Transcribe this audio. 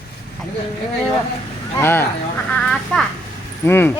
அக்கா. ம்.